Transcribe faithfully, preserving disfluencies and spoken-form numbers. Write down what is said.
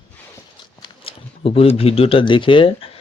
পুরোপুরি ভিডিওটা দেখে।